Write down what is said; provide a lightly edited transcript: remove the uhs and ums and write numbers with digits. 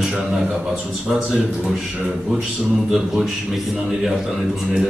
Միանշանակ ապացուցված է, որ ոչ սնունդը, ոչ մեքենաների արտանետումները։